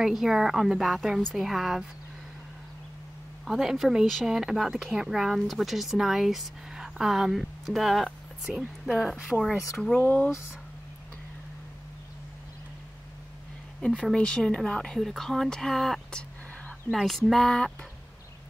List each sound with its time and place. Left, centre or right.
0.0 s speech: centre
3.4 s speech: centre
9.9 s speech: left
13.7 s speech: centre
16.9 s speech: centre